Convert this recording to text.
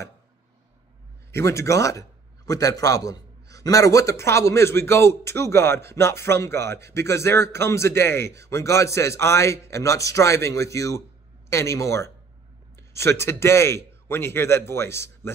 He went to God with that problem. No matter what the problem is, we go to God, not from God. Because there comes a day when God says, I am not striving with you anymore. So today, when you hear that voice, let